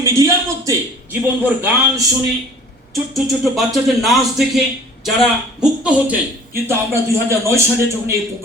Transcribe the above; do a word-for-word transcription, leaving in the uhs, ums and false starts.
মিডিয়ার মধ্যে জীবনভর গান শুনে, ছোট্ট ছোট্ট বাচ্চাদের নাচ দেখে যারা মুক্ত হতেন, কিন্তু আমরা দুই হাজার নয় সালে যখন এই।